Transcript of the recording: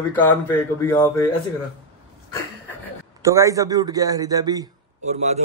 कभी कान पे, कभी यहाँ पे, ऐसे करा। तो गाइस अभी उठ गया हृदय भी और माधव।